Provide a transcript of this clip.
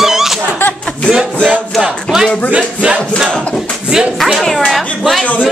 Zip, zap, zap. Zip, zap, zap. Zip, I can't rap.